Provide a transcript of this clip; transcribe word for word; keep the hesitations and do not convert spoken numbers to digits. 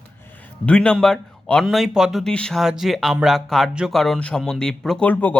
দুই নম্বর, অন্বয় পদ্ধতির সাহায্যে আমরা কার্যকারণ সম্বন্ধী প্রকল্প।